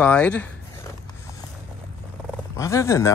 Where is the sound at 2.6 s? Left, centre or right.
Centre.